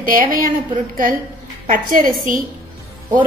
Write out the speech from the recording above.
தேவையான பொருட்கள்: பச்சரிசி 1.